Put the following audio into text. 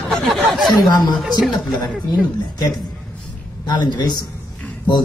சரி வாமா, சின்ன பிள்ளை தானே, மீன் பிள்ளை கேக்குது, 4-5 வயசு போகுது.